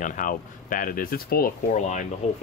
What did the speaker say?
On how bad it is. It's full of coralline, the whole